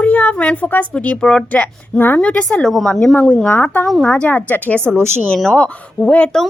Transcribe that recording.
Korea brand Focus Beauty Product ၅မျိုးတစ်ဆက်လုံးပေါ်မှာမြန်မာငွေ9500ကျပ်ထဲဆိုလို့ရှိရင်တော့ဝယ်သုံး။